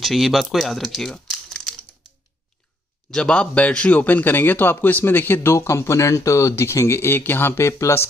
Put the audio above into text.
चाहिए, ये बात को याद रखिएगा। जब आप बैटरी ओपन करेंगे तो आपको इसमें देखिए दो कंपोनेंट दिखेंगे, एक यहाँ पे प्लस।